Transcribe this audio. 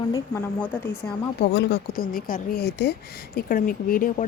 మనం మూత తీసామా, పొగలు కక్కుతుంది కర్రీ అయితే. ఇక్కడ మీకు వీడియో కూడా.